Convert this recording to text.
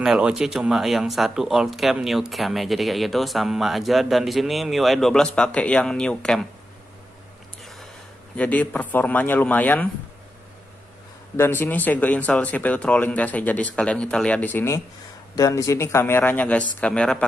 LOC cuma yang satu old cam, new cam ya. Jadi kayak gitu sama aja. Dan di sini MIUI 12 pakai yang new cam. Jadi performanya lumayan. Dan di sini saya gue install CPU throttling test ya. Jadi sekalian kita lihat di sini. Dan di sini kameranya guys, kamera.